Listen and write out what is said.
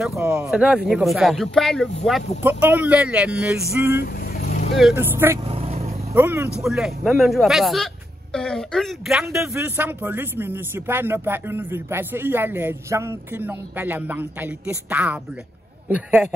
Ça doit finir comme ça. Je parle voir pour qu'on met les mesures strictes. Même un jour, parce que une grande ville sans police municipale n'est pas une ville. Parce qu'il y a les gens qui n'ont pas la mentalité stable.